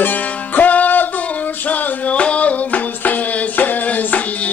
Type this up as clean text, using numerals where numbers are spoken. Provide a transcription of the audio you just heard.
Kaduşan olmuş teçesi.